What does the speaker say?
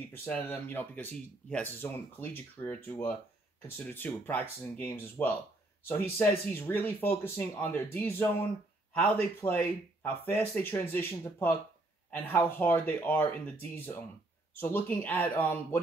Of them, because he has his own collegiate career to consider too, with practicing games as well. So he says he's really focusing on their D zone, how they play, how fast they transition the puck, and how hard they are in the D zone. So looking at what